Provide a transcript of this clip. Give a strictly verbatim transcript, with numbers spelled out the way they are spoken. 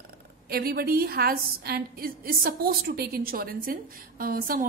everybody has and is, is supposed to take insurance in uh, some.